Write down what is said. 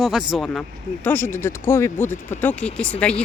Зона. Теж додаткові будуть потоки, які сюди їхати.